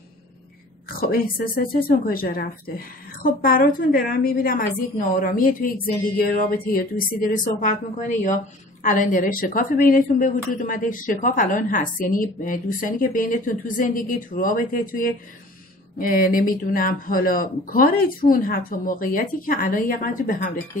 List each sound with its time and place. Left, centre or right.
0.8 s a woman's voice: left
8.8 s a woman's voice: left